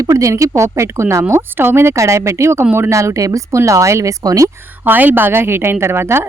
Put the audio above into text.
ఇప్పుడు దీనికి పోపు పెట్టుకుందాము. స్టవ్ మీద కడాయి పెట్టి ఒక 3-4 టేబుల్ స్పూన్ల ఆయిల్ వేసుకొని ఆయిల్ బాగా హీట్ అయిన తర్వాత